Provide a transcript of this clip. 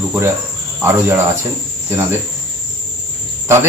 করে আরও যারা আছেন তেনাদের, তাদের।